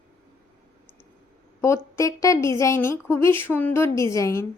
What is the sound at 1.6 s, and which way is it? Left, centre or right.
A woman's voice, centre.